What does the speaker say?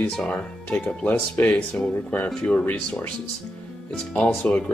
These are, take up less space and will require fewer resources. It's also a